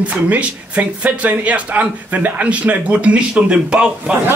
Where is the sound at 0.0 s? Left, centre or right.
Right.